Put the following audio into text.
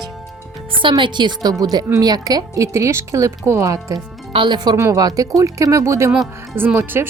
Саме тісто буде м'яке і трішки липкувате, але формувати кульки ми будемо, змочивши.